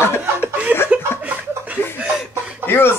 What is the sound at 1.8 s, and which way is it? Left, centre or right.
Chuckle, left.